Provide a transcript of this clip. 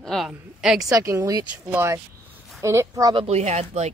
Egg-sucking leech fly, and it probably had like